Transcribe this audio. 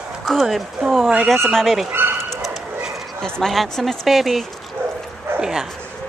Good boy. That's my baby. That's my handsomest baby. Yeah.